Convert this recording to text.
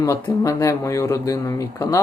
Мене, мою родину, мій канал.